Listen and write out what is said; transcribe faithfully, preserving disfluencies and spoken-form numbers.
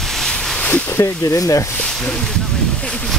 You can't get in there.